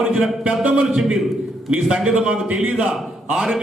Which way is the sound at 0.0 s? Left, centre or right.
Centre.